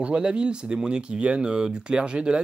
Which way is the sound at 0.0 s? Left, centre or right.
Right.